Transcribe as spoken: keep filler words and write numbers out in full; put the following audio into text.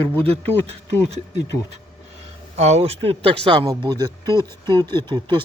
Буде тут, тут і тут. А ось тут так само буде тут, тут і тут. Тобто